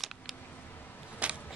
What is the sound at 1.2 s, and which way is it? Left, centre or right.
Vehicle, right.